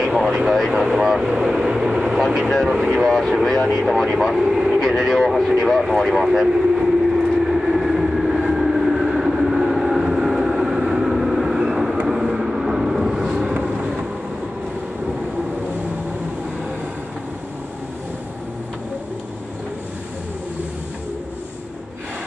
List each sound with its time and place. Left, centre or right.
0.0 s speech: centre
2.2 s speech: centre
4.4 s speech: centre
4.8 s speech: centre
5.6 s vehicle: centre